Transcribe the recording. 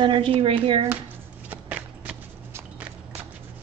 Energy right here.